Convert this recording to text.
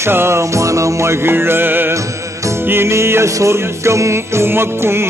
மனமகிழ இனிய சொர்க்கம் உமக்கும்.